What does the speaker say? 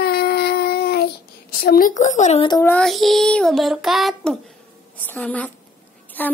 Assalamualaikum warahmatullahi wabarakatuh. Selamat.